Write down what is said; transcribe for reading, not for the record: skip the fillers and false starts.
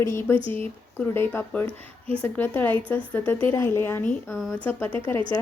वडी, भजी, कुरडई, पापड हे सगळं तळायचं असतं, तर ते राहिले आणि चपात्या करायच्या.